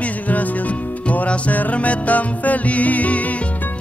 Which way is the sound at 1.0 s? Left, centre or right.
Left.